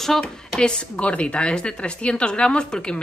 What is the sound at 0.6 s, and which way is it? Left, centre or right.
A woman's voice, centre.